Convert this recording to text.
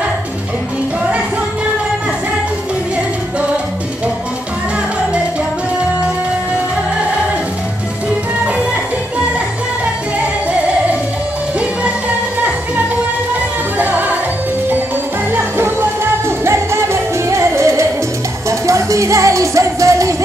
En mi corazón ya no hay más sentimientos como para volverte a amar. Si me miras y quieres que me quede, si pretendes que me vuelva a enamorar, tu lugar lo ocupa otra mujer que me quiere. Ya te olvidé y soy feliz.